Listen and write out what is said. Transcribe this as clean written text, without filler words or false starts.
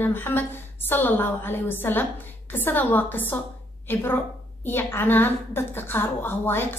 Maxamed sala Allahu calayhi wasalam. Qisadan waa qiso cibro iyo canaan dadka qaar u ah waaye.